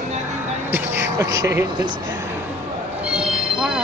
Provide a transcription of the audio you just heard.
Okay. This.